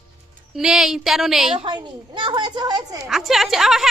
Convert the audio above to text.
নেই, 13 নেই। হয়নি না, হয়েছে হয়েছে। আছে আছে, হ্যাঁ।